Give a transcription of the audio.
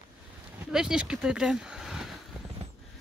Давай в снежки поиграем.